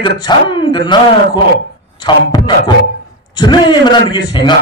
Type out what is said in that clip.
Gitcham gnako, champilako chine minan dike senga.